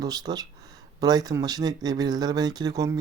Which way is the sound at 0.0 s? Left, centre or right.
Centre.